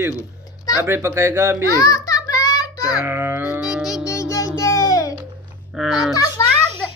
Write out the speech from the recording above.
Abre aí pra carregar, amigo. Ah, tá aberto. Tá travado.